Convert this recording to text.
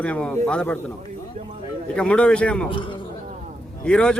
మేము బాధపడుతున్నాం. ఇక మూడో విషయము, ఈరోజు.